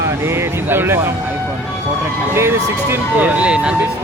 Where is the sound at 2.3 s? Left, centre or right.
Right.